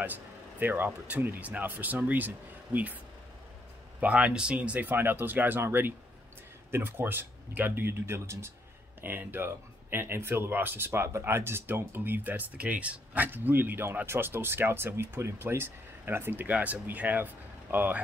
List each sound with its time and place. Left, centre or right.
0.0 s speech: right
4.0 s speech: centre